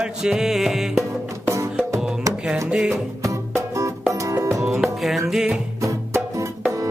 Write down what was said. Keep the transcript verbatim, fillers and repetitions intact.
알지. 오목캔디, 오목캔디.